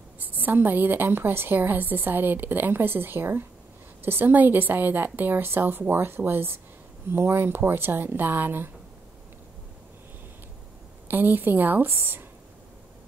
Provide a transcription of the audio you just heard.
Somebody, the Empress here has decided, the Empress is here. So somebody decided that their self-worth was more important than anything else.